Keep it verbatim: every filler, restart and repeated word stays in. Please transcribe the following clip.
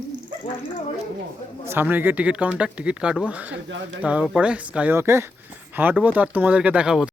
সামনে গিয়ে ticket counter, ticket কাটবো, তারপরে স্কাইওয়াকে হাঁটবো, তার তোমাদেরকে দেখাবো।